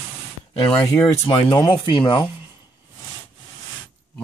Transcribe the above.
And right here, it's my normal female.